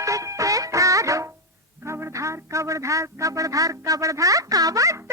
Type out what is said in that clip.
Check చేస్తారు. కబడ్దార్ కబడ్దార్ కబడ్దార్ కబడ్దార్.